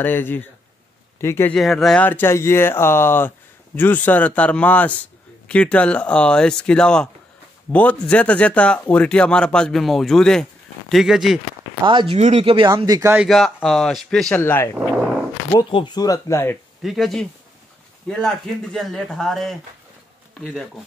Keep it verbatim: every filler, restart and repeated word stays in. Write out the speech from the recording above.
रहे जी, ठीक है जी। हेयर ड्रायर चाहिए, जूसर, थर्मास, कीटल, इसके अलावा बहुत ज़्यादा ज़्यादा वैरायटी हमारे पास भी मौजूद है, ठीक है जी। आज वीडियो के भी हम दिखाएगा स्पेशल लाइट, बहुत खूबसूरत लाइट, ठीक है जी। ये लाठीन डिजाइन लाइट हार है, ये देखो।